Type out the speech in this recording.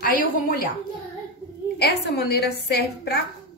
Aí eu vou molhar. Essa maneira serve pra